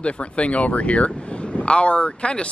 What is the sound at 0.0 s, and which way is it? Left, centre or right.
Speech, left.